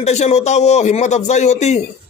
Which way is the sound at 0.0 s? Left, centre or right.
Left.